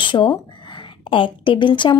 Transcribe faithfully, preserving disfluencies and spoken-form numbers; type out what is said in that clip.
এক টেবিল চামচ।